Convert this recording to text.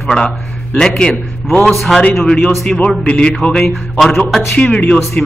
पड़ा, लेकिन वो सारी जो वीडियोस थी वो डिलीट हो गई और जो अच्छी वीडियोस थी।